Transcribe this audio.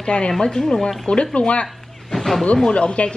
Chai này là mới cứng luôn á, của Đức luôn á. Mà bữa mua lộn chai.